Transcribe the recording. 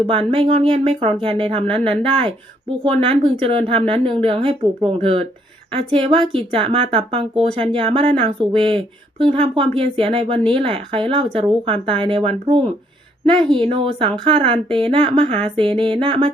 บัน ไม่ง่อนแง่นไม่คลอนแคลนในธรรมนั้นๆ ได้ บุคคลนั้นพึงเจริญธรรมนั้นเนืองๆ ให้ปรุโปร่งเถิด Ajjeva kiccamātappaṃ ko jaññā maraṇaṃ suve. พึงทำความเพียรเสียในวันนี้แหละ ใครเล่าจะรู้ความตายในวันพรุ่ง Na hi no saṅgarantena mahāsenena